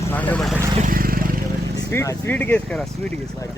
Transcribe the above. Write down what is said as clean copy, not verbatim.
Sweet sweet guess करा, sweet guess करा.